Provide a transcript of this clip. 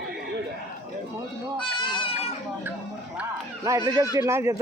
నా ఎట్లా చెప్తున్నా జత?